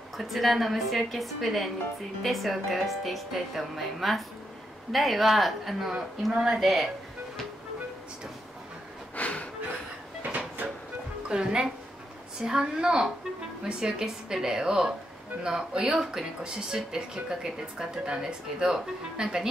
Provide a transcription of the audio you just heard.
こちらの虫除けスプレーについて紹介をしていきたいと思います。ライは今までちょっとこのね、市販の虫除けスプレーをお洋服にこうシュッシュって吹きかけて使ってたんですけど、なんか。